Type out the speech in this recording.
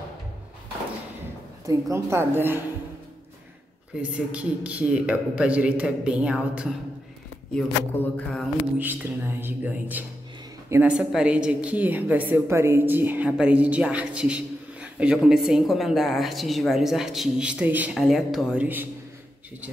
Tô encantada com esse aqui, que o pé direito é bem alto. E eu vou colocar um lustre, né, gigante. E nessa parede aqui vai ser a parede de artes. Eu já comecei a encomendar artes de vários artistas aleatórios. Deixa eu tirar.